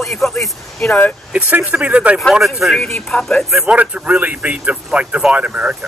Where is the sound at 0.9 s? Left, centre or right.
Left.